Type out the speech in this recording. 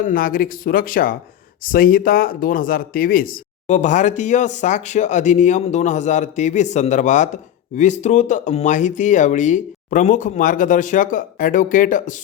नागरिक सुरक्षा संहिता 2023 व भारतीय साक्ष्य अधिनियम 2023 संदर्भात विस्तृत माहिती यावेळी प्रमुख मार्गदर्शक ॲडव्होकेट.